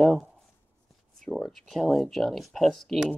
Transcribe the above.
George Kelly, Johnny Pesky.